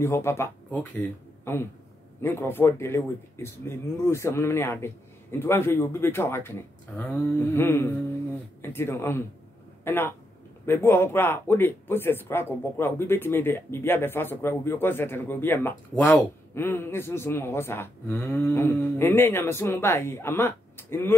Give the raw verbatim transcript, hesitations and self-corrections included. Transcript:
Hɔ papa. Okay. Ɔho ne nkurɔfoɔ deal with nnuro sɛm nom ne ade, nti wanhwɛ yɛ obi bɛtwa w'atwene. Ah. Nti no ɔho ɛna baabi wɔ hɔ koraa, wode posters koraa kɔbɔ koraa, obi bɛtumi de biribi abɛfa so koraa, obi concert no koraa, obi ɛmma. Wow. Mm, ne sunsum wɔ hɔ saa. Mm. Ɛnnɛ nyamesom baa yi ama nnuro.